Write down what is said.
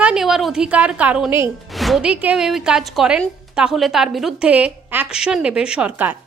নেওয়ার অধিকার কারো নেই। যদি কেউ এই কাজ করেন তাহলে তার বিরুদ্ধে অ্যাকশন নেবে সরকার।